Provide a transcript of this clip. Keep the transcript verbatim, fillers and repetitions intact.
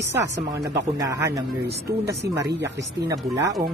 Isa sa mga nabakunahan ng Nurse two na si Maria Cristina Bulaong.